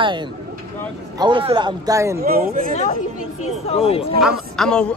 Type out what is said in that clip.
Dying. I want to feel like I'm dying, bro. Now he thinks he's so Bro, I'm a.